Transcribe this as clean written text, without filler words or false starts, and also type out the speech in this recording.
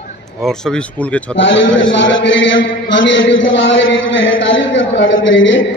और सभी स्कूल के छात्र तालियों से स्वागत करेंगे हम। माननीय एसडीएम साहब हमारे बीच में है, तालियों से स्वागत करेंगे।